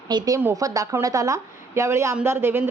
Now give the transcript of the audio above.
येथे मोफत दाखवण्यात आला. यावेळी आमदार देवेंद्र.